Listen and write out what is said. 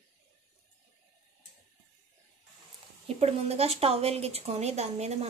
ఇప్పుడు ముందుగా స్టవ్ వెలిగించుకొని దాని మీద మనం